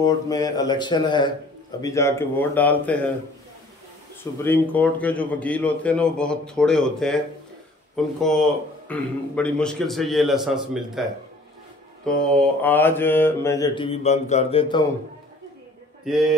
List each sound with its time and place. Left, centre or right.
0.0 s mantra: centre
4.2 s a man's voice: centre
12.0 s mantra: centre
16.1 s a man's voice: centre